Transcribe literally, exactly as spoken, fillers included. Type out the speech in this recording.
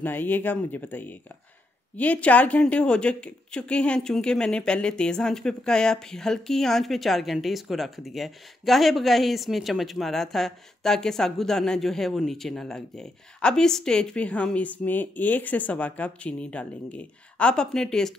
बनाइएगा, मुझे बताइएगा। ये चार घंटे हो चुके हैं, चूँकि मैंने पहले तेज़ आंच पे पकाया, फिर हल्की आंच पे चार घंटे इसको रख दिया है। गाहे बगाहे इसमें चम्मच मारा था ताकि सागुदाना जो है वो नीचे ना लग जाए। अब इस स्टेज पे हम इसमें एक से सवा कप चीनी डालेंगे। आप अपने टेस्ट।